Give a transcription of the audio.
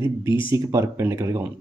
బీసీకి పర్పెండిక్యులర్గా ఉంది.